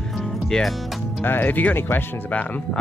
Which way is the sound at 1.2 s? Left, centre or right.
Left.